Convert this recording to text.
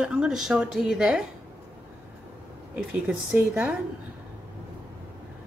I'm going to show it to you there, if you could see that.